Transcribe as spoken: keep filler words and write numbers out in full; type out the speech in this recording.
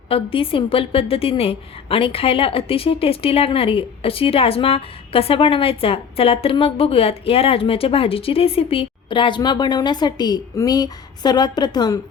अगदी सिंपल पद्धतीने आणि खायला अतिशय टेस्टी लागणारी अशी राजमा कसा बनवायचा, चला तर मग बघूयात या राजम्याच्या भाजीची रेसिपी. राजमा बनवण्यासाठी मी सर्वात प्रथम.